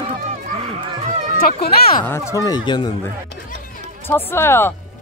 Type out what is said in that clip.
졌구나. 아, 처음에 이겼는데. 졌어요.